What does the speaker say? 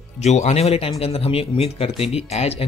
जो आने वाले टाइम के अंदर हम ये उम्मीद करते हैं कि एज।